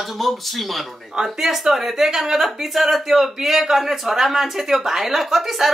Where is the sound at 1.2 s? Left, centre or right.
Centre.